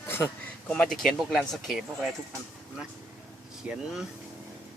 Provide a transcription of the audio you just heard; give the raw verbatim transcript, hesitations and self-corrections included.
ก็มาจะเขียนพวก landscape พวกอะไรทุกอันนะ เขียน